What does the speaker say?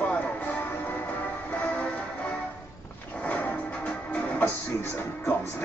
Finals. A season comes.